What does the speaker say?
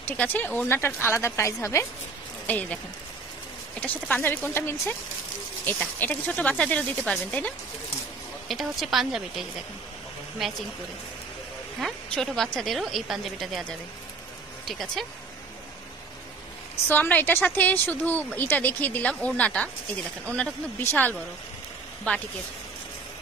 ঠিক আছে, ওড়নাটার আলাদা প্রাইস হবে। এই দেখেন, এটার সাথে পাঞ্জাবি কোনটা মিলছে? এটা এটা কি ছোট বাচ্চাদেরও দিতে পারবেন, তাই না? এটা হচ্ছে পাঞ্জাবিটা, এই দেখেন ম্যাচিং করে। হ্যাঁ, ছোট বাচ্চাদেরও এই পাঞ্জাবিটা দেওয়া যাবে, ঠিক আছে। সো আমরা এটার সাথে শুধু এটা দেখিয়ে দিলাম ওড়নাটা। এই যে দেখেন, ওড়নাটা কিন্তু বিশাল বড় বাটিকের।